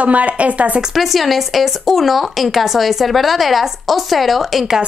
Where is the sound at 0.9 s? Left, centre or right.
Centre.